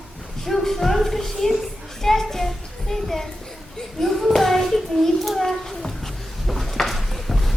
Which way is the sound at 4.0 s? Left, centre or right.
Centre.